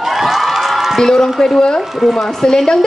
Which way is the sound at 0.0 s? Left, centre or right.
Centre.